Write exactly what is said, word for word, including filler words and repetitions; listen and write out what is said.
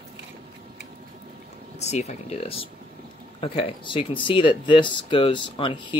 Let's see if I can do this. Okay, so you can see that this goes on here.